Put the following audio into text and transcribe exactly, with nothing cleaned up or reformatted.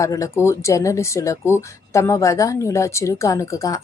జర్నలిస్టులకు తమ వదాన్యుల చిరుకానుకగా.